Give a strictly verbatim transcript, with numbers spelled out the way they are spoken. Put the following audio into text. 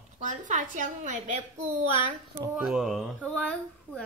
ขวัญฝากเชียงใหม่แบบกลัว กลัวเหรอ เพราะว่า